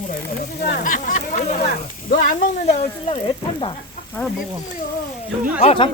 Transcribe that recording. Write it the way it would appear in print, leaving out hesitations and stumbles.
너 안 먹는데 얼질라고 애탄다. 아, 먹어. 아, 잠깐.